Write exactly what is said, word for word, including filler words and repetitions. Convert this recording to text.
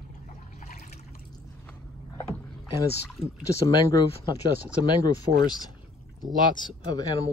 And it's just a mangrove, not just, it's a mangrove forest. Lots of animals.